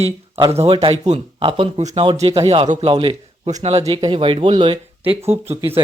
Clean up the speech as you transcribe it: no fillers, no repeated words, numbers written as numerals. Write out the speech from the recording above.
अर्धवट ऐकून आपण कृष्णावर जे काही आरोप लावले, कृष्णाला जे काही वाईट बोललोय ते खूप चुकीचं आहे.